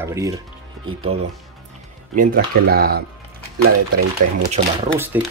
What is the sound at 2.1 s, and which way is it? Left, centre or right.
Speech, right.